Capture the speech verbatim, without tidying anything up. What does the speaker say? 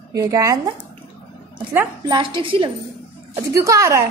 ये क्या है अंदर? मतलब प्लास्टिक सी लग रही है। अच्छा क्यों कहाँ आ रहा है?